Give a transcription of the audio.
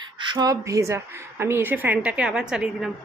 সব ভেজা। আমি এসে ফ্যানটাকে আবার চালিয়ে দিলাম।